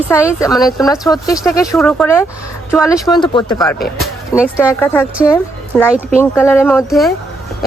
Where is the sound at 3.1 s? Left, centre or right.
Centre.